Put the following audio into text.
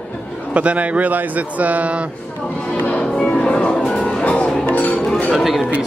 But then I realized it's, I'm taking a piece.